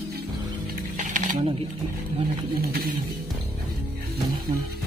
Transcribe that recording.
Mana Gi? Mana Gi? Mana Gi? Mana Gi? Mana? Mana?